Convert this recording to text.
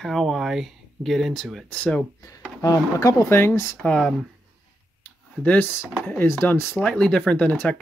How I get into it. So a couple things. This is done slightly different than a